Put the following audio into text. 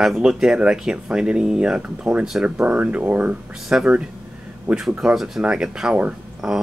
I've looked at it. I can't find any components that are burned or severed, which would cause it to not get power.